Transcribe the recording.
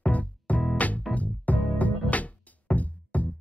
(no speech)